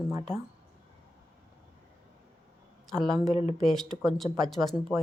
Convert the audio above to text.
అన్నమాట. అల్లం వెల్లుల్లి పేస్ట్ కొంచెం పచ్చివాసన పోయి.